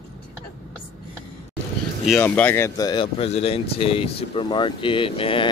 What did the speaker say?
Yeah, I'm back at the El Presidente supermarket, man.